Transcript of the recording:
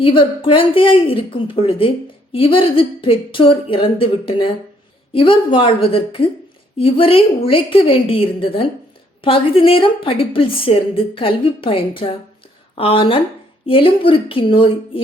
இவர் குழந்தையாய் இருக்கும் பொழுது இவரது பெற்றோர் இறந்துவிட்டனர். இவர் வாழ்வதற்கு இவரே உழைக்க வேண்டியிருந்ததால் பகுதி நேரம் படிப்பில் சேர்ந்து கல்வி பயின்றார். ஆனால் எலும்புருக்கி நோய்.